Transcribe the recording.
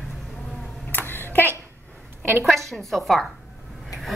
Okay, any questions so far?